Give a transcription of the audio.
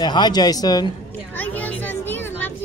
Hi, Jason. Hi, Jason. Do you love